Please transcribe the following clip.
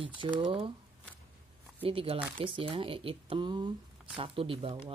Hijau ini 3 lapis ya, hitam satu di bawah.